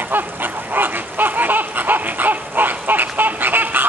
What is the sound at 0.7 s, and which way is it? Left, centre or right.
Dog, right.